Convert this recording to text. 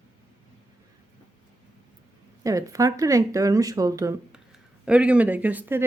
Evet, farklı renkte örmüş olduğum örgümü de göstereyim.